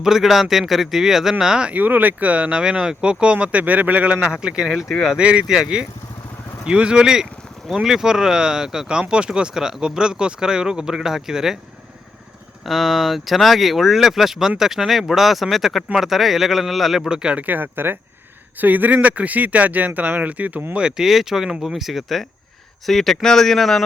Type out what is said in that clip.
ಗೊಬ್ಬರದ ಗಿಡ ಅಂತ ಏನು ಕರಿತೀವಿ, ಅದನ್ನು ಇವರು ಲೈಕ್ ನಾವೇನು ಕೋಕೋ ಮತ್ತು ಬೇರೆ ಬೆಳೆಗಳನ್ನು ಹಾಕ್ಲಿಕ್ಕೆ ಏನು ಹೇಳ್ತೀವಿ, ಅದೇ ರೀತಿಯಾಗಿ usually only for ಕಾಂಪೋಸ್ಟ್ಗೋಸ್ಕರ, ಗೊಬ್ಬರದಕ್ಕೋಸ್ಕರ ಇವರು ಗೊಬ್ಬರ ಗಿಡ ಹಾಕಿದ್ದಾರೆ. ಚೆನ್ನಾಗಿ ಒಳ್ಳೆ ಫ್ಲಶ್ ಬಂದ ತಕ್ಷಣವೇ ಬುಡ ಸಮೇತ ಕಟ್ ಮಾಡ್ತಾರೆ. ಎಲೆಗಳನ್ನೆಲ್ಲ ಅಲ್ಲೇ ಬುಡಕ್ಕೆ ಅಡಿಕೆ ಹಾಕ್ತಾರೆ. ಸೊ ಇದರಿಂದ ಕೃಷಿ ತ್ಯಾಜ್ಯ ಅಂತ ನಾವೇನು ಹೇಳ್ತೀವಿ, ತುಂಬ ಯಥೇಚ್ಛವಾಗಿ ನಮ್ಮ ಭೂಮಿಗೆ ಸಿಗುತ್ತೆ. ಸೊ ಈ ಟೆಕ್ನಾಲಜಿನ ನಾನು.